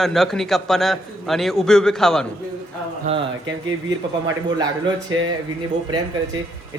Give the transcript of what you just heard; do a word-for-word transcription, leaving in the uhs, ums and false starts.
નખ નહીં કાપવાના અને ઊભે ઊભે ખાવાનું. હા, કેમ કે વીર પપ્પા માટે બહુ લાડલો જ છે, વીરને બહુ પ્રેમ કરે છે.